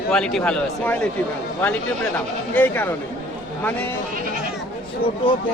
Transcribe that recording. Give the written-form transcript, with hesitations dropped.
Quality ভালো আছে। Quality ভালো। কোয়ালিটির উপরে দাম। এই কারণে মানে ছোট।